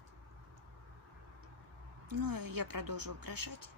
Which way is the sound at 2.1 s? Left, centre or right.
Right.